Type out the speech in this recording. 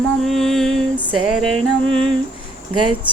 శరణం.